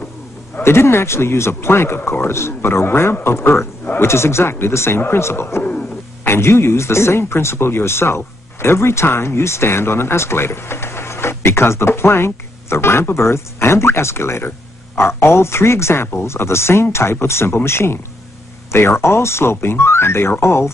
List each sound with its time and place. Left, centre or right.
0.6 s speech: left
5.6 s a sound: left
6.2 s speech: left